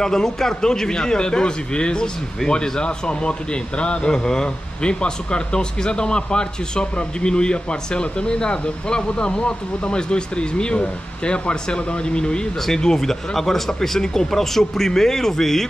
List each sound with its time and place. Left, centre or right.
0.0 s speech: centre
12.6 s speech: centre